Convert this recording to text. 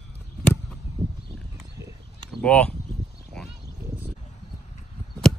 Good ball. One.